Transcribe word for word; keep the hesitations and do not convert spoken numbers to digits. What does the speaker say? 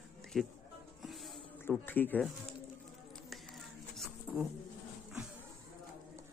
देखिए तो ठीक है, इसको।